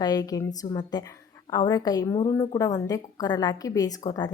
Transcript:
ಗೆಣಸು ಮತ್ತು ಅವರೆಕಾಯಿ ಮೂರನ್ನೂ ಕೂಡ ಒಂದೇ ಕುಕ್ಕರಲ್ಲಿ ಹಾಕಿ ಬೇಯಿಸ್ಕೊತಾ.